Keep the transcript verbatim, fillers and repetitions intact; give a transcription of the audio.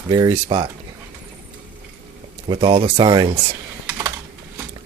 Very spot with all the signs.